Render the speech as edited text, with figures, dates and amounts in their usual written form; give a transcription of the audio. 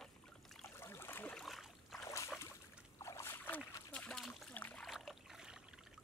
អូ ក៏ដើមឈើ។